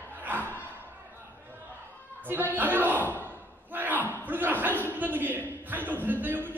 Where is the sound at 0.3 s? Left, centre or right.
Right.